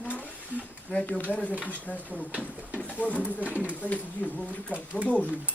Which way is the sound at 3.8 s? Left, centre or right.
Left.